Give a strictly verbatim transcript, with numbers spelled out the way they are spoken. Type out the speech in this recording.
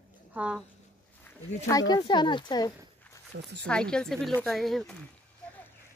हाँ, साइकिल से आना अच्छा है, साइकिल से भी लोग आए हैं।